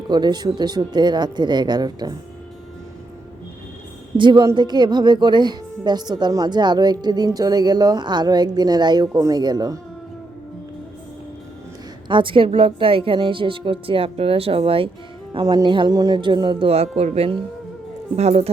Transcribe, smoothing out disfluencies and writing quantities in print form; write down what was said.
করে শুতে শুতে রাতের 11টা। জীবন থেকে এভাবে করে ব্যস্ততার মাঝে আরও একটি দিন চলে গেল, আরও একদিনের আয়ু কমে গেল। আজকের ব্লগটা এখানেই শেষ করছি। আপনারা সবাই আমার নেহাল মনের জন্য দোয়া করবেন। ভালো।